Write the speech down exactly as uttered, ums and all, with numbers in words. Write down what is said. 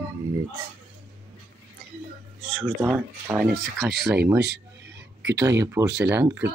Evet. Şurada tanesi kaç liraymış? Kütahya porselen kırk.